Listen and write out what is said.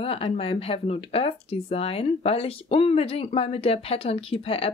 An meinem Heaven und Earth Design, weil ich unbedingt mal mit der Pattern Keeper App